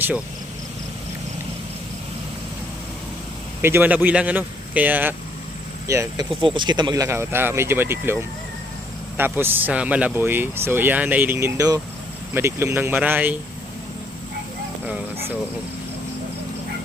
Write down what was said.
Medyo malaboy lang, ano. Kaya, yan, nagfo-focus kita maglakaw, ta medyo madiklom. Tapos malaboy. So, yan, nahiling nindo. Madiklom nang maray. Oh, so,